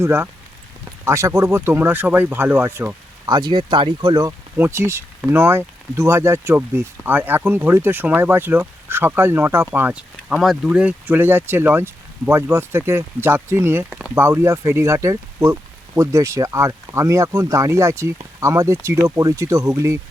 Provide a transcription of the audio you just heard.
বন্ধুরা, আশা করব তোমরা সবাই ভালো আছো। আজকের তারিখ হলো 25/9/2024, আর এখন ঘড়িতে সময় বাজলো সকাল 9:05। আমার দূরে চলে যাচ্ছে লঞ্চ বজবজ থেকে যাত্রী নিয়ে বাউরিয়া ফেরিঘাটের উদ্দেশ্যে। আর আমি এখন দাঁড়িয়ে আছি আমাদের চিরপরিচিত হুগলি।